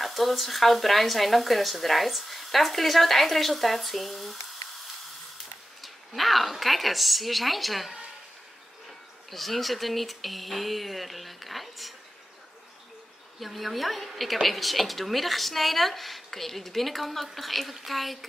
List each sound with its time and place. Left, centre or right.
0.0 s a woman's voice: centre
5.8 s a woman's voice: centre
9.3 s a woman's voice: centre
13.4 s a woman's voice: centre